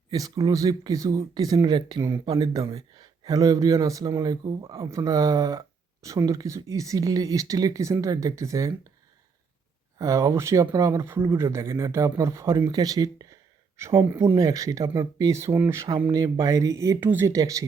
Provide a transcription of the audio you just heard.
Exclusive কিছু kitchen rack কিনুন পানির দামে। হ্যালো এভরিওয়ান, আসসালামু আলাইকুম। আপনারা সুন্দর কিছু স্টিলের কিচেন র্যাক দেখতেছেন, অবশ্যই আপনারা আমার ফুল ভিডিও দেখেন। এটা আপনার ফর্মিকা শিট, সম্পূর্ণ এক শিট, আপনার পেছন সামনে বাইরে A to Z এক শিট।